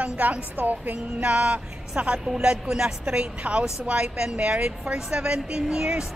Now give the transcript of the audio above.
Gang stalking na sa katulad ko na straight housewife and married for 17 years.